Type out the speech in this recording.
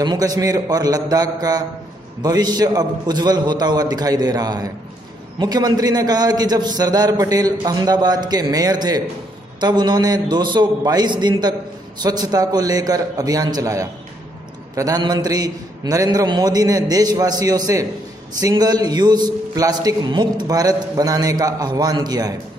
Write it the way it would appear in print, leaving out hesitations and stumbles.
जम्मू कश्मीर और लद्दाख का भविष्य अब उज्जवल होता हुआ दिखाई दे रहा है। मुख्यमंत्री ने कहा कि जब सरदार पटेल अहमदाबाद के मेयर थे, तब उन्होंने 222 दिन तक स्वच्छता को लेकर अभियान चलाया। प्रधानमंत्री नरेंद्र मोदी ने देशवासियों से single use plastic मुक्त भारत बनाने का आह्वान किया है।